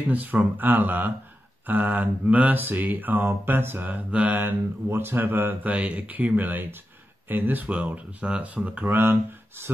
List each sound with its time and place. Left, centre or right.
0.1 s mantra: right
1.7 s speech: right
2.5 s mantra: right
7.6 s speech: right
8.9 s speech: right